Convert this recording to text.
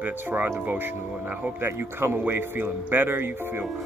For our devotional, and I hope that you come away feeling better, you feel